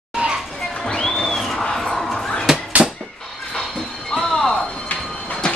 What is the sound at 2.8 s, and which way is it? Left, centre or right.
Fowl, right.